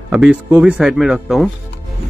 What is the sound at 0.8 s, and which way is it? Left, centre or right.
Speech, centre.